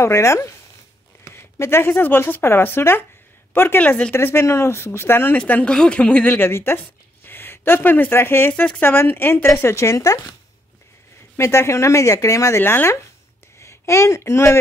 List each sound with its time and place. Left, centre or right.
0.0 s speech: left
3.8 s speech: left
4.1 s speech: left
5.7 s speech: centre
6.3 s speech: left
11.3 s speech: left